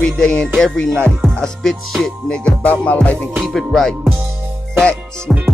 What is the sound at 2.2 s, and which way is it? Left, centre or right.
Music, centre.